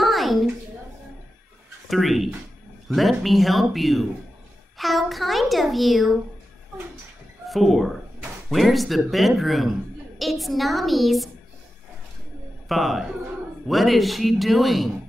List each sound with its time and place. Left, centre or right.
0.0 s a sound: centre
1.9 s speech: centre
7.4 s speech: centre
12.6 s speech: centre